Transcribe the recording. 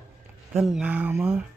The llama.